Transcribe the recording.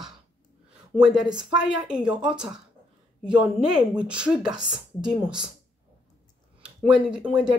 When there is fire in your altar, your name will trigger demons. When there